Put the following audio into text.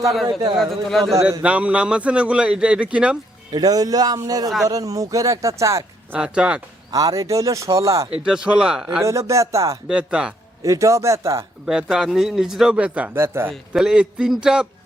এটার নাম নাম আছে না এগুলো? এটা এটা কি নাম? এটা হইলো আপনার ধরেন মুখের একটা চাক। চাক। আর এটা হইলো শলা। এটা শোলা। এটা হইলো বেতা। বেতা। এটাও বেতা। বেতা, নিচেটাও বেতা। বেতা। তাহলে এই তিনটা।